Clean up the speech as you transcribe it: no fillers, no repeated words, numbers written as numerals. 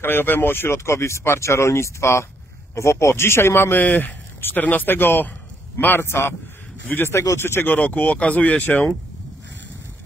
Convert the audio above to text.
Krajowemu Ośrodkowi Wsparcia Rolnictwa w Opolu. Dzisiaj mamy 14 marca 2023 roku. Okazuje się,